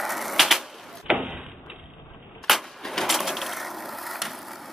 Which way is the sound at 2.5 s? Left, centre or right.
Centre.